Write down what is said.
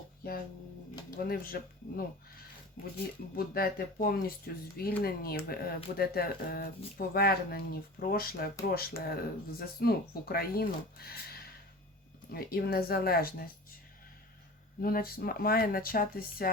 Вони вже, ну, будете повністю звільнені, будете повернені в прошлое, ну, в Україну і в незалежність. Ну, має початися.